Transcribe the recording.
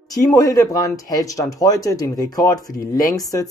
Timo Hildebrand hält Stand heute den Rekord für die längste